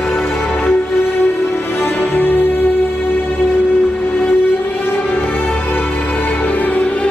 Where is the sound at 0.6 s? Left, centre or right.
Left.